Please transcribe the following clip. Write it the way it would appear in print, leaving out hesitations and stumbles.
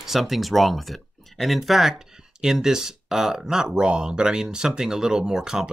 Something's wrong with it. And in fact, in this, not wrong, but I mean something a little more complicated.